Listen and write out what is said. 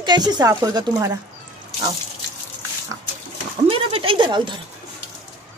कैसे साफ होएगा तुम्हारा? आओ, आओ मेरा बेटा, इधर आओ, इधर आओ।